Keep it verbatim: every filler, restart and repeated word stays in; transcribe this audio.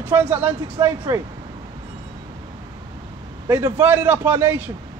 Transatlantic slave trade. They divided up our nation.